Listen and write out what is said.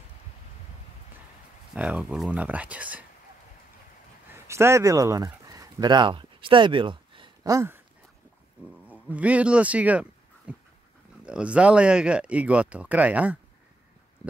Evo go, Luna vraća se. Šta je bilo, Luna? Bravo. Šta je bilo? A? Videla si ga, zalaja ga i gotovo. Kraj, a?